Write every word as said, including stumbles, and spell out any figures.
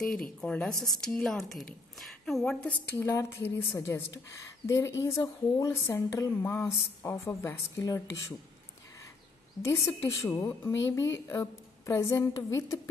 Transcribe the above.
Theory called as a stelar theory. Now what the stelar theory suggests, there is a whole central mass of a vascular tissue. This tissue may be uh, present with